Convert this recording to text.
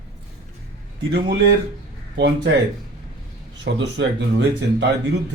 তৃণমূলের পঞ্চায়েত সদস্য একজন রয়েছেন, তার বিরুদ্ধে।